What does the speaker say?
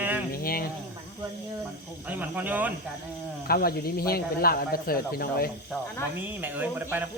ง มีแฮง มันควรยืน อันนี้มันคนโยน คำว่าอยู่ดีมีแฮงเป็นลาภอันประเสริฐพี่น้องเอ้ย บ่มีแม่เอ้ยบ่ได้ไปนำ